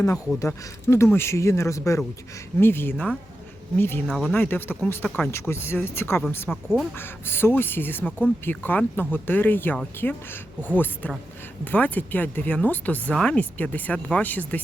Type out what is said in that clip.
Нагода. Ну, думаю, що її не розберуть. Мівіна. Мівіна, вона йде в такому стаканчику з цікавим смаком, в соусі зі смаком пікантного териякі, гостра. 25,90 замість 52,60.